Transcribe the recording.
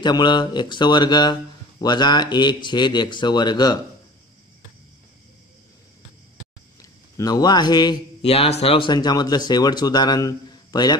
त्यामुळं एक्स वर्ग वजा 1 छेद एक्स वर्ग. नववा आहे या सराव संचामधलं शेवटचं उदाहरण. पहिल्या.